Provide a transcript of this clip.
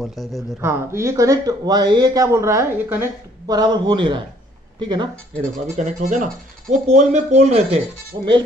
हाँ, तो ये कनेक्ट, ये क्या बोल रहा है, ये कनेक्ट बराबर हो नहीं रहा है, ठीक है ना। ये देखो अभी कनेक्ट हो गया ना। वो पोल में पोल रहते हैं, वो मेल।